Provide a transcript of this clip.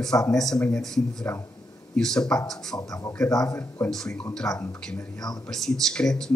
Fotografado nessa manhã de fim de verão, e o sapato que faltava ao cadáver, quando foi encontrado no pequeno areal, aparecia discreto.